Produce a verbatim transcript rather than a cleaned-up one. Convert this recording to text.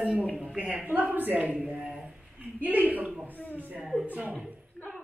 Olmadı. Hə, qulağım zəyirlər. Elə yıxılmaq istəyirsən. Son.